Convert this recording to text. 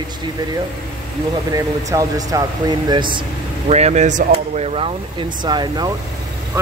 HD video, you will have been able to tell just how clean this Ram is all the way around, inside and out.